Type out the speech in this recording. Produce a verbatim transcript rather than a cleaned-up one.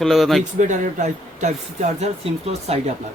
আসলে অনেক Fix battery, type type C charger, SIM slot সাইডে আপনার।